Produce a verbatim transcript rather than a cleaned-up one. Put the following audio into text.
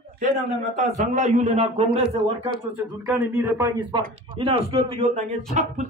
तेना ngata zangla yulena Congress worker cho se dulkani mi repa ngispa ina skot yot nange chap।